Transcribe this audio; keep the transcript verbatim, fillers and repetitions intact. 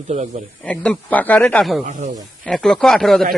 দিতে হবে একবারে। একদম পাকা রেট আঠারো। আঠারো হাজার। এক লক্ষ আঠারো হাজার টাকা।